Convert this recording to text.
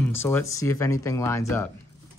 So let's see if anything lines up.